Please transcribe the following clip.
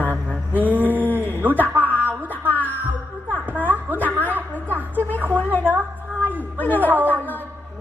นี่ รู้จักเปล่า รู้จักเปล่า รู้จักไหม รู้จักไหม รู้จักชื่อไม่คุ้นเลยเนาะ ใช่ ไม่มีใครรู้จักเลย